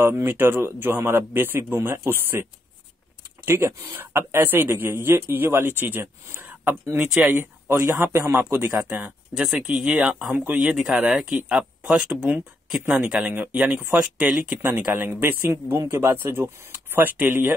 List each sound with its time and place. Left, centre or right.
0.0 s a man's voice: right
3.4 s a man's voice: right
9.3 s speech: centre
10.3 s speech: right
10.6 s speech: centre
13.3 s speech: right
13.9 s speech: centre
14.6 s a man's voice: right